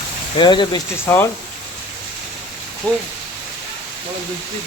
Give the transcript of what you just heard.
এই হচ্ছে বৃষ্টির সাউন্ড, খুব মানে বৃষ্টি।